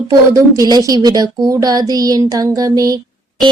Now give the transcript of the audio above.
ஒருபோதும் விலகிவிடக் கூடாது என் தங்கமே.